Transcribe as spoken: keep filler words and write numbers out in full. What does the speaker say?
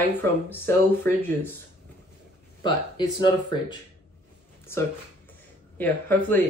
From Selfridges, but it's not a fridge. So yeah, hopefully.